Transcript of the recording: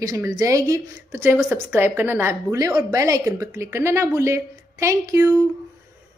मिल जाएगी। तो चैनल को सब्सक्राइब करना ना भूले और बेल आइकन पर क्लिक करना ना भूले। Thank you.